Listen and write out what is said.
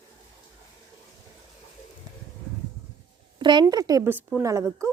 2.5 table spoon அளவுக்கு